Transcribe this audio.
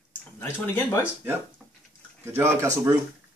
Nice one again, boys. Yep. Good job, Castle Brew.